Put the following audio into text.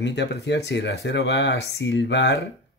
Permite apreciar si el acero va a silbar.